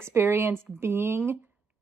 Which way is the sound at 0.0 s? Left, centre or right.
Right.